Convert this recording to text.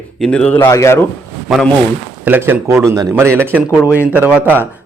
ఇన్ని రోజులు ఆగారు మనము ఎలక్షన్ కోడ్ ఉందని. మరి ఎలక్షన్ కోడ్ పోయిన తర్వాత